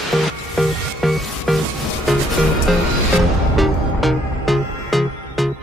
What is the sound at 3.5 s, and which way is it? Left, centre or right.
Music, centre.